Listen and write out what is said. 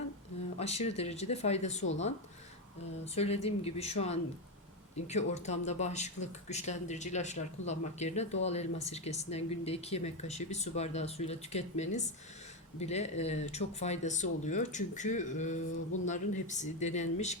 Aşırı derecede faydası olan, söylediğim gibi şu anki ortamda bağışıklık güçlendirici ilaçlar kullanmak yerine doğal elma sirkesinden günde 2 yemek kaşığı bir su bardağı suyla tüketmeniz bile çok faydası oluyor. Çünkü bunların hepsi denenmiş.